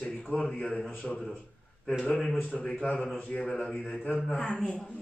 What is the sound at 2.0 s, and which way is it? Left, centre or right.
Speech, centre.